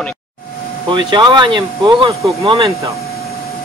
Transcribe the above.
Povećavanjem pogonskog momenta.